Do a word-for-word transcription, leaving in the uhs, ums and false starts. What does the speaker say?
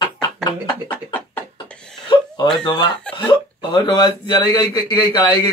Otoma otoma ciana igaikara.